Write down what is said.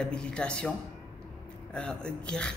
Réhabilitation.